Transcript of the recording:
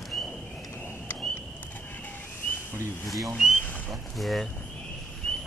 What are you videoing? Yeah.